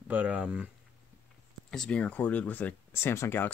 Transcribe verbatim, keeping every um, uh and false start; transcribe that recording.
But um, it's being recorded with a Samsung Galaxy.